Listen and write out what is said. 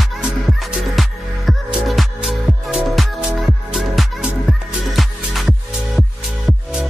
(no speech)